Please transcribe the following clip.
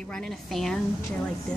They run in a fan. They're like this.